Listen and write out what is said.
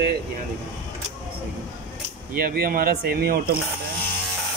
यहाँ देखो, ये अभी हमारा semi auto mode है।